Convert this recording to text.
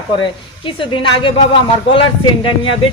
করে। কিছুদিন আগে বাবা আমার গলার চেনটা নিয়ে।